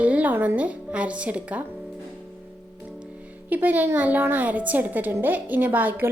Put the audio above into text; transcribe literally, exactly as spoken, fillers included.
നല്ലോണം ഒന്ന് അരച്ചെടുക്കാം. ഇപ്പോൾ ഞാൻ നല്ലോണം അരച്ചെടുത്തിട്ടുണ്ട്. ഇനി ബാക്കിയുള്ള